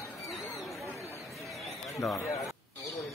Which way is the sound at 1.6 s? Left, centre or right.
Centre.